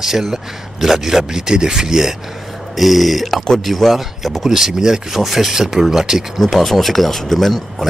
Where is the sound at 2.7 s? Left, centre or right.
Centre.